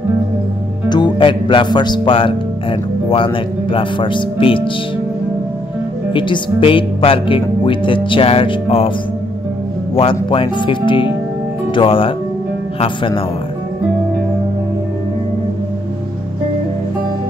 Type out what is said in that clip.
2 at Bluffers Park and 1 at Bluffers Beach. It is paid parking with a charge of $1.50 half an hour.